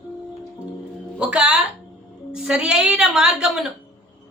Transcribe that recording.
ఒక సరి అయిన మార్గమును.